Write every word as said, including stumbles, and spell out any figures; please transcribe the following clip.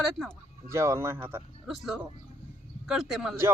येत ना. जेवायला नाही आता. रुसलो हो. कळते मला. जेव.